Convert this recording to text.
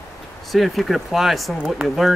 Seeing if you could apply some of what you learned.